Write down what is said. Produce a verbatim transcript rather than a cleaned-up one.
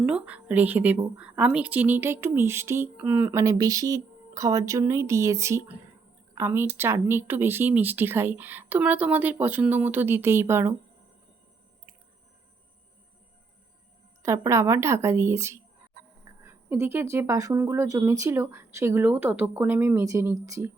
রেখে দেবো। আমি চিনিটা একটু মিষ্টি মানে বেশি খাওয়ার জন্যই দিয়েছি। আমি চাটনি একটু বেশিই মিষ্টি খাই, তোমরা তোমাদের পছন্দ মতো দিতেই পারো। তারপর আবার ঢাকা দিয়েছি। এদিকে যে বাসনগুলো জমেছিল সেগুলোও ততক্ষণে আমি মেজে নিচ্ছি।